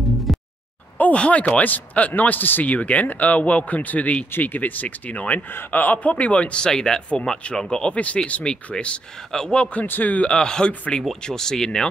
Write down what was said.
Oh, hi guys. Nice to see you again. Welcome to the Cheek of It 69. I probably won't say that for much longer. Obviously, it's me, Chris. Welcome to hopefully what you're seeing now.